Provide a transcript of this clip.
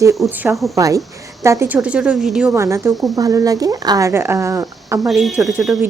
যে উৎসাহ পাই, তাতে ছোট ছোট ভিডিও বানাতেও খুব ভালো লাগে। আর আমার এই ছোট ছোট।